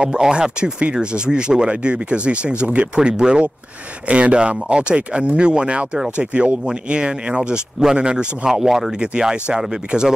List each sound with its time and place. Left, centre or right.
0.0 s speech: centre
8.5 s speech: centre
9.0 s speech: centre